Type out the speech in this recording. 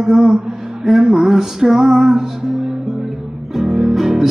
And my scars. The